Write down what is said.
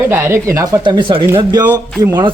Direct એના પર તમે સડી નથી બેહો, એ માણસ.